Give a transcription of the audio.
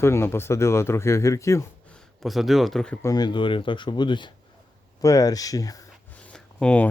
Анатоліївна посадила трохи огірків, посадила трохи помідорів, так що будуть перші. О.